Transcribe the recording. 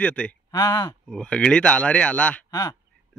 येते. हा हा. वगळीत आला रे आला. हा.